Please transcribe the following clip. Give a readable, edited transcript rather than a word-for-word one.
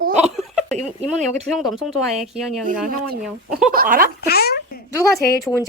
이모는 여기 두 형도 엄청 좋아해. 기현이 형이랑 형원이 형. 알아? 누가 제일 좋은지.